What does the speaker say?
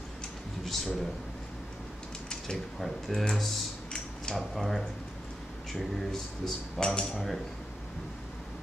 You can just sort of take apart this top part, triggers, this bottom part.